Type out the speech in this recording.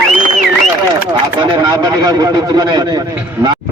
ఆ పని నా పనిగా గుర్తించుకొని.